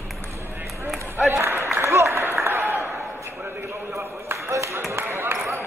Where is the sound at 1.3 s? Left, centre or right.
Right.